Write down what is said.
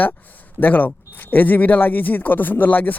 দেখো এজিবিটা লাগিয়েছি, কত সুন্দর লাগছে।